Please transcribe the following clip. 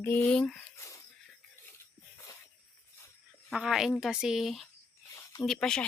Ding makain kasi hindi pa siya.